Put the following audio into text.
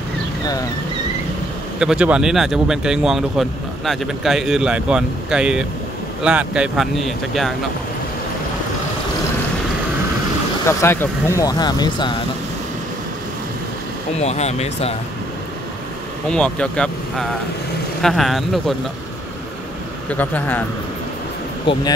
ແຕ່ປັດຈຸບັນນີ້ໜ້າຈະບໍ່ແມ່ນໄກ່ງວງທຸກຄົນເນາະ ໜ້າຈະເປັນໄກ່ອື່ນຫຼາຍກ່ອນ ໄກ່ລາດ ໄກ່ພັນອີ່ຫຍັງຈັກຢ່າງເນາະ. ກັບຊ້າຍກັບໂຮງໝໍ 5 ເມສາເນາະ ໂຮງໝໍ 5 ເມສາ ໂຮງໝໍກ່ຽວກັບທະຫານທຸກຄົນເນາະ ກ່ຽວກັບທະຫານ ກົມໃຫຍ່.